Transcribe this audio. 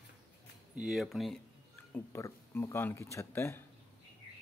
ये अपनी ऊपर मकान की छत है।